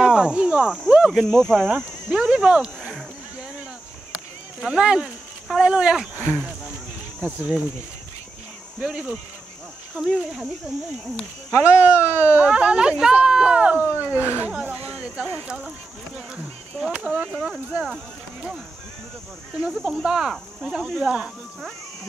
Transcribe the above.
反应哦。 You can move her, huh? Beautiful. Amen. Hallelujah. That's very good. Beautiful. 他们有喊一声。 Hello, let's go. 走了走了走了，走了，很热啊。真的是风大，吹上去的。啊。